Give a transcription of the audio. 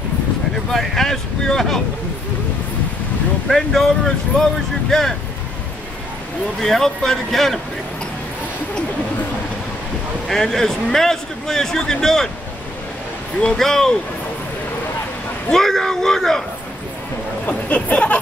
And if I ask for your help, you'll bend over as low as you can. You will be helped by the canopy. And as masterfully as you can do it, you will go, wooga wooga!